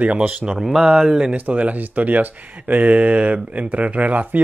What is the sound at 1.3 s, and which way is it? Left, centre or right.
Speech, right.